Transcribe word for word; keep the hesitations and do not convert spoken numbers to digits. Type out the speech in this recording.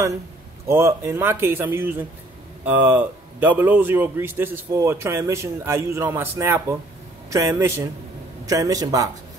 Or in my case, I'm using uh, double oh zero grease. This is for transmission. I use it on my snapper transmission, transmission box.